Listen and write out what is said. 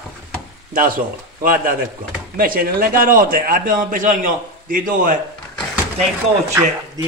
Da solo, guardate qua. Invece nelle carote abbiamo bisogno di 2-3 gocce di